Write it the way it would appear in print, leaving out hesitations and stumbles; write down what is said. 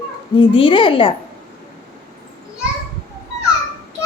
നിധീരയല്ല.